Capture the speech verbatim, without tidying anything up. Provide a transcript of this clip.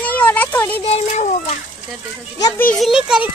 नहीं हो रहा, थोड़ी देर में होगा। इधर देखो कितना ब्लैक। जब बिजली कर।